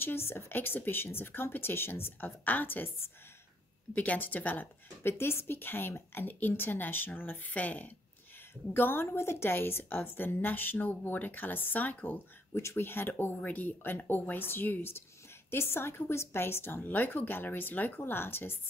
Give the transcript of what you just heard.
Of exhibitions, of competitions, of artists began to develop, but this became an international affair. Gone were the days of the national watercolor cycle, which we had already and always used. This cycle was based on local galleries, local artists.